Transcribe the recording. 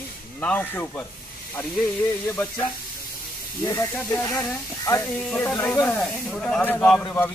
नाव के ऊपर। और ये बच्चा, ये बच्चा ड्राइवर है। अरे ये ड्राइवर है। अरे बाप रे बाप।